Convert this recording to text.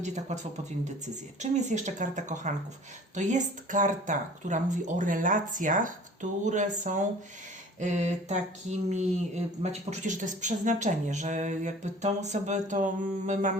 Tak łatwo podjąć decyzję. Czym jest jeszcze karta kochanków? To jest karta, która mówi o relacjach, które są takimi, macie poczucie, że to jest przeznaczenie, że jakby tą osobę to my mamy.